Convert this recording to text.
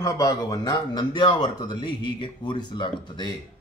ಭಾಗವನ್ನ ನಂದ್ಯಾವರ್ತದಲ್ಲಿ ಹೀಗೆ ಕೂರಿಸಲಾಗುತ್ತದೆ.